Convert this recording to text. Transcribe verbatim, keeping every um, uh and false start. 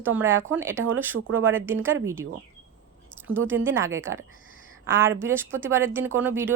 তোমরা এখন, এটা হলো শুক্রবারের দিনকার ভিডিও, দু তিন দিন আগেকার। আর বৃহস্পতিবারের দিন কোনো ভিডিও।